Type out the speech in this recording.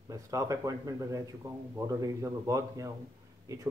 मैं staff appointment में रह चुका हूँ, बॉर्डर एरिया में बहुत गया हूँ। ये।